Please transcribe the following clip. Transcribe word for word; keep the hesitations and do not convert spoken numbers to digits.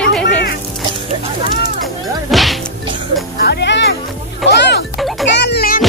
เอาเด้อโอ้ การแลน